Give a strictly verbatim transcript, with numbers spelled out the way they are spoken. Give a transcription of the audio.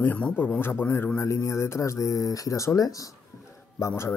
Mismo, pues vamos a poner una línea detrás de girasoles. Vamos a ver.